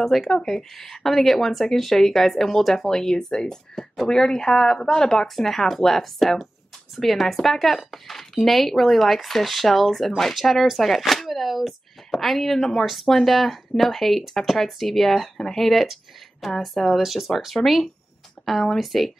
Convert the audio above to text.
I was like, okay, I'm gonna get one so I can show you guys, and we'll definitely use these. But we already have about a box and a half left, so this will be a nice backup. Nate really likes this shells and white cheddar, so I got two of those. I needed more Splenda. No hate. I've tried stevia and I hate it. So this just works for me. Let me see.